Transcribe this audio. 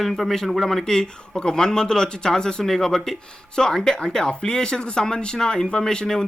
Information కూడా మనకి ఒక 1 మంత్లో వచ్చే ఛాన్సెస్ ఉన్నాయి కాబట్టి. సో అంటే అఫిలియేషన్స్కి సంబంధించిన ఇన్ఫర్మేషన్.